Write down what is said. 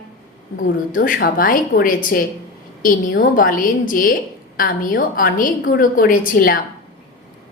গুরু তো সবাই করেছে, ইনিও বলেন যে আমিও অনেক গুরু করেছিলাম।